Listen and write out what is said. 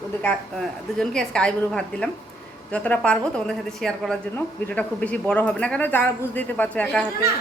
ওদের দুজনকে আজকে আইবুড়ো ভাত দিলাম। যতটা পারবো তোমাদের সাথে শেয়ার করার জন্য। ভিডিওটা খুব বেশি বড় হবে না, কারণ যারা বুঝতেই পারছো একা হাতে।